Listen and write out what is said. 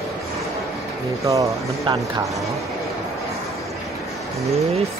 นี่ก็น้ำตาลขาว อันนี้